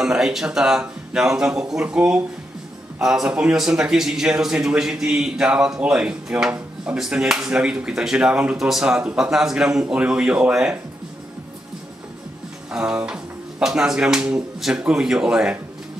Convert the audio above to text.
Rajčata, dávám tam okurku a zapomněl jsem taky říct, že je hrozně důležitý dávat olej, jo, abyste měli ty zdravý tuky, takže dávám do toho salátu 15 gramů olivového oleje a 15 gramů řepkového oleje.